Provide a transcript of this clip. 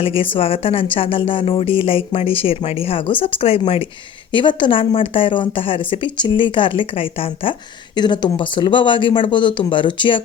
ಚಾನಲ್ಗೆ ಸ್ವಾಗತ. ನನ್ನ ಚಾನಲ್ನ ನೋಡಿ, ಲೈಕ್ ಮಾಡಿ, ಶೇರ್ ಮಾಡಿ ಹಾಗೂ ಸಬ್ಸ್ಕ್ರೈಬ್ ಮಾಡಿ. ಇವತ್ತು ನಾನು ಮಾಡ್ತಾ ಇರುವಂತಹ recipe chilli garlic raita ಅಂತ. ಇದನ್ನು ತುಂಬ ಸುಲಭವಾಗಿ ಮಾಡ್ಬೋದು, ತುಂಬ ರುಚಿಯಾಗಿ.